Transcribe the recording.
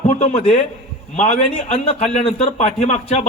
फोटोमध्ये माव्यानी अन्न खाल्ल्यानंतर पाठीमागच्या.